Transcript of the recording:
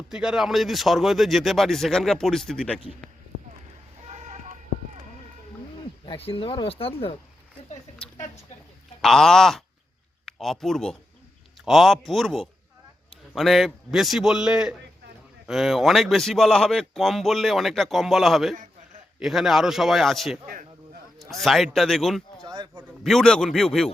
সত্যিকারে আমরা যদি স্বর্গতে যেতে পারি, সেখানকার পরিস্থিতিটা কি? ভ্যাকসিন দেওয়ার ওস্তাদ লোক। আহ, অপূর্ব অপূর্ব। মানে বেশি বললে অনেক বেশি বলা হবে, কম বললে অনেকটা কম বলা হবে। এখানে আরও সবাই আছে। সাইডটা দেখুন, ভিউ দেখুন, ভিউ ভিউ।